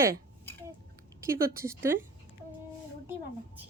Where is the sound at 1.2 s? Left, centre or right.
Centre.